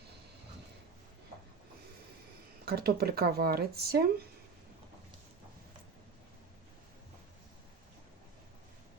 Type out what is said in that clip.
Картопелька вариться.